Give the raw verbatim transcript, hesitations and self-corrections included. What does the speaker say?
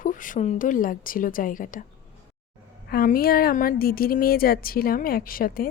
খুব সুন্দর লাগছিল জায়গাটা। আমি আর আমার দিদির মেয়ে যাচ্ছিলাম একসাথে।